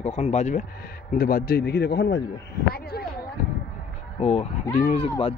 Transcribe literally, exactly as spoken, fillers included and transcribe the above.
কখন বাজবে, কিন্তু বাজছেই দেখি রে কখন বাজবে। ও ডি মিউজিক বাজ।